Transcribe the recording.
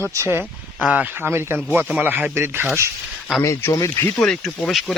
হচ্ছে American Guatemala hybrid ঘাস। আমি জমির ভিতরে একটু প্রবেশ করে।